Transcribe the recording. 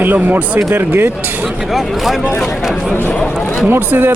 হলো মসজিদের গেট। মসজিদের।